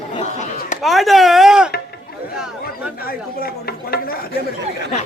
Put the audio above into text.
வாடா. நாய் கும்பலா கொண்டு கொலைக்கல, அதே மாதிரி கொலைக்கிறான்.